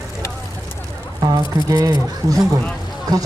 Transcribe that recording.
아, 그게 우승금. 그.